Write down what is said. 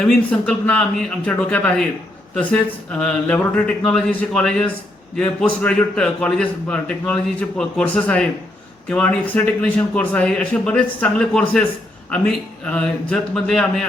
नवीन संकल्पना आम्ही आमच्या डोक्यात आहेत. तसेच लॅबोरेटरी टेक्नॉलॉजीचे कॉलेजेस, जे post graduate colleges टेक्नॉलॉजीचे courses आहेत किंवा आणि x ray technician course आहे, असे बरेच चांगले कोर्सेस आम्ही जतमध्ये आम्ही.